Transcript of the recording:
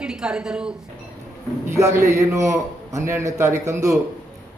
ಕಿಡಿಕಾರಿದರು. ಈಗಾಗಲೇ ಏನು 12ನೇ ತಾರೀಕಂದು.